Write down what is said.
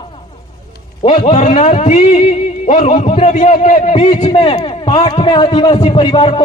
और धरनार्थी और उपद्रवियों के बीच में पाट में आदिवासी परिवार को।